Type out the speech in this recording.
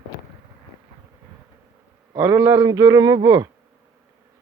Arıların durumu bu.